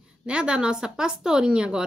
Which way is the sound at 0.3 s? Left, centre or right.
Centre.